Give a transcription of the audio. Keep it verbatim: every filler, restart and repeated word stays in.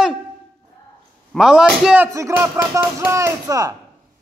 Молодец, игра продолжается.